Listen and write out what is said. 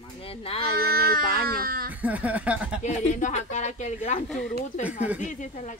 No es nada, yo en el baño. Queriendo sacar aquel gran churute. Así, sí, se la...